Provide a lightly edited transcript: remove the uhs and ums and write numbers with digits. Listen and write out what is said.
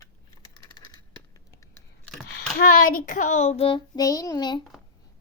Harika oldu, değil mi?